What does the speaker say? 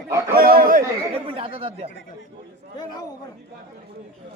आखाड्यावरती. एक मिनिट, हातात हात द्या.